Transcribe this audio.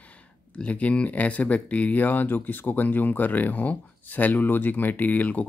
लेकिन ऐसे बैक्टीरिया जो किसको कंज्यूम कर रहे हों, सेलुलोजिक मटेरियल को।